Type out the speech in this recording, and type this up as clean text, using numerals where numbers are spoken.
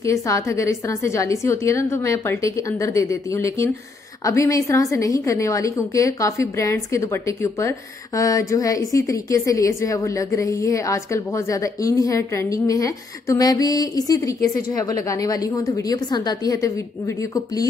के साथ अगर इस तरह से जाली सी होती है ना तो मैं पलटे के अंदर दे देती हूँ, लेकिन अभी मैं इस तरह से नहीं करने वाली क्योंकि काफ़ी ब्रांड्स के दुपट्टे के ऊपर जो है इसी तरीके से लेस जो है वो लग रही है। आजकल बहुत ज़्यादा इन है, ट्रेंडिंग में है, तो मैं भी इसी तरीके से जो है वो लगाने वाली हूँ। तो वीडियो पसंद आती है तो वीडियो को प्लीज़।